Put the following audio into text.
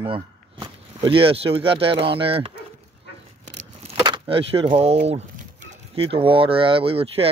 More. But yeah, so we got that on there. That should hold. Keep the water out. We were checking.